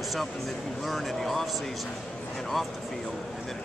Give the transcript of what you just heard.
Something that you learn in the off season and off the field, and then it